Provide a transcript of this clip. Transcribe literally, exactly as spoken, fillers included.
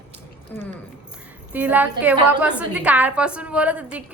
हम्म. तिला केव्हापासून, ती कालपासून बोलत होती.